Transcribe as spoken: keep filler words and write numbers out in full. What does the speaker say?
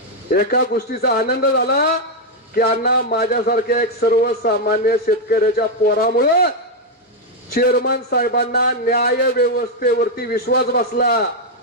एका गोष्टीचा आनंद झाला की अण्णा, माझ्यासारख्या एक सर्वसामान्य शेतकऱ्याच्या पोरामुळं चेअरमन साहेबांना न्याय व्यवस्थेवरती विश्वास बसला.